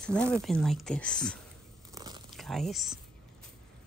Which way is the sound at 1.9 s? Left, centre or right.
Centre.